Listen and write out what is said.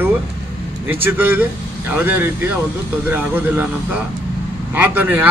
ನಿಶ್ಚಿತ ಇದೆ. ಯಾವುದೇ ರೀತಿಯ ಒಂದು ತೊಂದರೆ ಆಗೋದಿಲ್ಲ ಅನ್ನೋಂಥ ಮಾತನ್ನು.